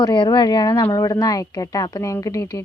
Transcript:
Courier വഴിയാണ് നമ്മളിവിടുന്ന് അയക്കട്ടെ. അപ്പോൾ നിങ്ങൾക്ക് DTDC.